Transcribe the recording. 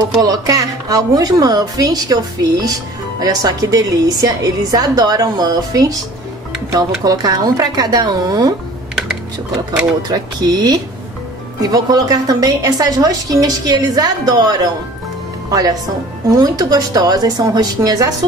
Vou colocar alguns muffins que eu fiz. Olha só que delícia, eles adoram muffins. Então, eu vou colocar um para cada um. Deixa eu colocar outro aqui. E vou colocar também essas rosquinhas que eles adoram. Olha, são muito gostosas, são rosquinhas.